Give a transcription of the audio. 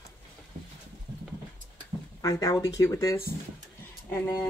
Like that would be cute with this. And then